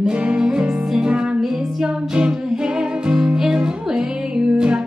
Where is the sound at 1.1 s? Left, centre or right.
Right.